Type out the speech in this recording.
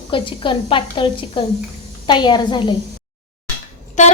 Chicken, पातळ chicken तयार झालंय. तर.